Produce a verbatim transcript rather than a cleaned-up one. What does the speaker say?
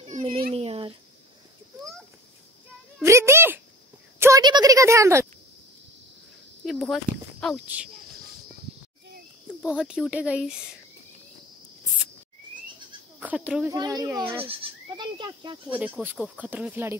मिली नहीं यार। वृद्धि, छोटी बकरी का ध्यान रख। ये बहुत आउच, बहुत क्यूट है गाइस। खतरों के खिलाड़ी है यार। पता नहीं क्या क्या। वो देखो उसको, खतरों के खिलाड़ी।